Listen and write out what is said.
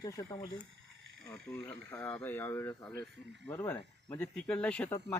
शेतामध्ये? तू आता यावेळेस आलेस. बरोबर आहे. म्हणजे तिकडल्या शेतात.